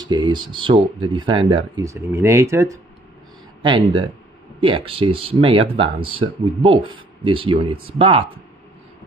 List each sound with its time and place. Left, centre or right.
0.0 s speech: centre